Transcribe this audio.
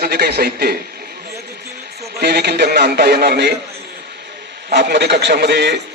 जे काही साहित्य आहे ते देखील त्यांना आणता येणार नाही. आतमध्ये कक्षामध्ये.